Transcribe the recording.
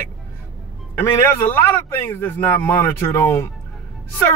I mean, there's a lot of things that's not monitored on certain.